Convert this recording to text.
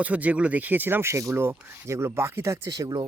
বছর যেগুলো দেখিয়েছিলাম সেগুলো, যেগুলো বাকি থাকছে সেগুলো।